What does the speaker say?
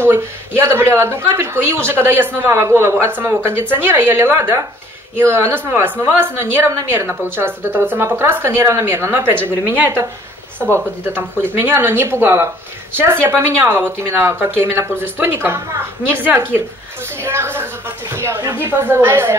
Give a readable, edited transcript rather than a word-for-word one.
Я добавляла одну капельку, и уже когда я смывала голову от самого кондиционера, я лила, да, и оно смывалось. Смывалось оно неравномерно, получалось. Вот эта вот сама покраска неравномерно. Но опять же говорю, меня это... Собака где-то там ходит. Меня оно не пугало. Сейчас я поменяла вот именно, как я именно пользуюсь тоником. Мама. Нельзя, Кир. Posso dire una cosa che ho fatto Kira ora? Иди поздоровайся.